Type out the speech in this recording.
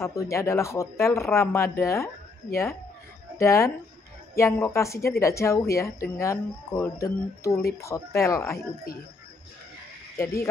Satunya adalah Hotel Ramada ya, dan yang lokasinya tidak jauh ya dengan Golden Tulip Hotel IUT. Jadi